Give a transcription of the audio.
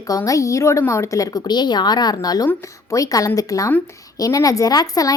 இருக்கவங்க ஈரோடு மாவட்டத்தில் இருக்கக்கூடிய யாராக இருந்தாலும் போய் கலந்துக்கலாம். என்னென்ன ஜெராக்ஸ் எல்லாம்.